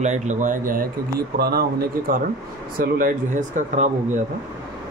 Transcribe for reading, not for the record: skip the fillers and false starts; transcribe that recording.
Light लगवाया गया है, क्योंकि ये पुराना होने के कारण सेलो लाइट जो है इसका ख़राब हो गया था।